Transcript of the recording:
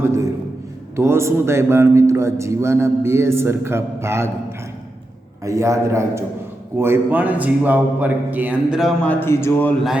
દોર્યો તો શું થાય બાળ મિત્રો? આ જીવાના બે સરખા ભાગ થાય. આ યાદ રાખજો, કોઈ પણ જીવા ઉપર કેન્દ્રમાંથી જો લાઈન.